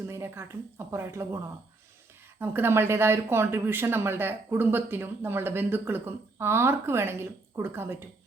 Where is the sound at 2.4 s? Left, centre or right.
Right.